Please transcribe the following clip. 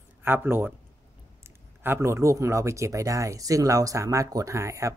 อัปโหลดรูปของเราไปเก็บไว้ได้ ซึ่งเราสามารถกดหาแอป